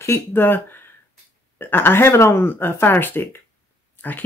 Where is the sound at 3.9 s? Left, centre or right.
Left.